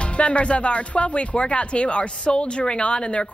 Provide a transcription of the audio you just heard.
Members of our 12-week workout team are soldiering on in their